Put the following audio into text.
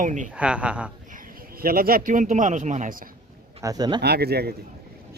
हा हा हा ह्याला जातीवंत माणूस म्हणायचा. असं ना? अगदी अगदी.